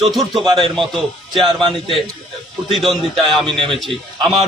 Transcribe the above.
চতুর্থবারের মতো চেয়ারম্যানিতে প্রতিদ্বন্দ্বিতায় আমি নেমেছি। আমার।